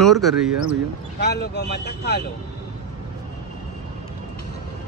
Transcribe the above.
Ignore कर रही है भैया। खा लो गौ माता, खा लो।